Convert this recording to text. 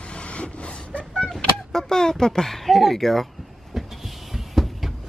Papa, papa. Here you go.